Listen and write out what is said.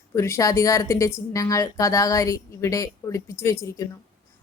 പുരുഷാധികാരത്തിന്റെ ചിഹ്നങ്ങൾ കഥാകാരി ഇവിടെ ഒളിപ്പിച്ചുവച്ചിരിക്കുന്നു.